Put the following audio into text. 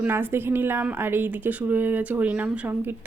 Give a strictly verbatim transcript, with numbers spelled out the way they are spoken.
নাচ দেখে নিলাম। আর এই দিকে শুরু হয়ে গেছে হরিনাম সংকীর্তন।